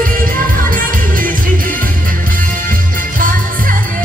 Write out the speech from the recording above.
우리가 원앙이지. 환상의.